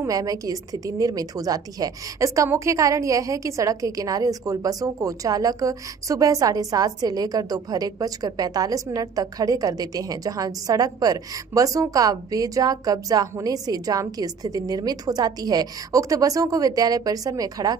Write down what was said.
मैं की स्थिति निर्मित हो जाती है। इसका मुख्य कारण यह है कि सड़क के किनारे स्कूल बसों को चालक सुबह 7:30 से लेकर दोपहर 1:45 तक खड़े कर देते हैं, जहां सड़क पर बसों का बेजा कब्जा होने से जाम की स्थिति निर्मित हो जाती है। उक्त बसों को विद्यालय परिसर में खड़ा